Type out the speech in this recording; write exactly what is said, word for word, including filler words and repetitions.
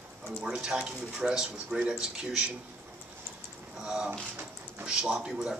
We weren't attacking the press with great execution. Um, we're sloppy with our